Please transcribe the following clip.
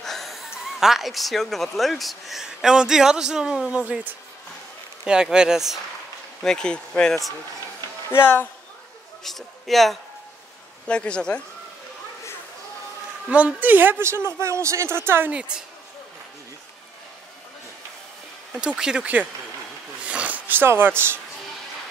Ha, ik zie ook nog wat leuks. En want die hadden ze nog niet. Ja, ik weet het. Mickey, ik weet het. Ja. Ja. Leuk is dat, hè? Want die hebben ze nog bij onze intratuin niet. Een hoekje, doekje. Star Wars.